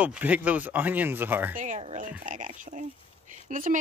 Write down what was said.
How big those onions are. They are really big, actually. And the